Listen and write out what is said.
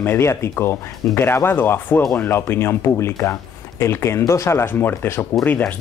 Mediático grabado a fuego en la opinión pública, el que endosa las muertes ocurridas.